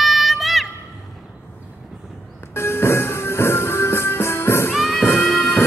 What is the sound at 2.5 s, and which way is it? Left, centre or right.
Music, left.